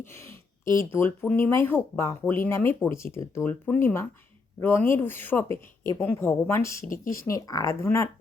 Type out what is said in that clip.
এই দোল পূর্ণিমাই হোক বা হোলি নামে পরিচিত। দোল পূর্ণিমা রঙের উৎসব এবং ভগবান শ্রীকৃষ্ণের আরাধনার।